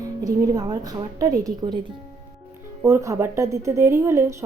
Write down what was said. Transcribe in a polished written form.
রিমির বাবার খাবারটা রেডি করে দিই। ওর খাবারটা দিতে দেরি হলে।